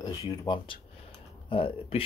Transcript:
as you'd want. Be